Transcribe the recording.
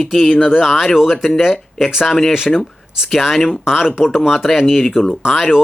ചെയ്യുന്നത് ആ രോഗത്തിൻ്റെ എക്സാമിനേഷനും സ്കാനും ആ റിപ്പോർട്ടും മാത്രമേ അംഗീകരിക്കുള്ളൂ. ആ.